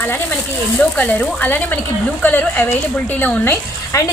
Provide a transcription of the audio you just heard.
అలానే మనకి yellow colour, అలానే మనకి బ్లూ కలరు అవైలబిలిటీలో ఉన్నాయి. అండ్.